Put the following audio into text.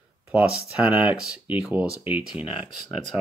plus 10x equals 18x. That's how